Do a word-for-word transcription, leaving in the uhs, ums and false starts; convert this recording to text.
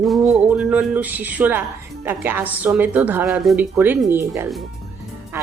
গুরু ও অন্যান্য শিষ্যরা তাকে আশ্রমে তো ধরাধরি করে নিয়ে গেল।